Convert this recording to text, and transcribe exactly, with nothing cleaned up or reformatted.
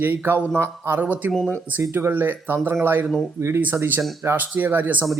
ജയിക്കാവുന്ന അറുപത്തിമൂന്ന് സീറ്റുകളിലെ തന്ത്രങ്ങളായിരുന്നു V D Satheesan രാഷ്ട്രീയകാര്യ സമിതി.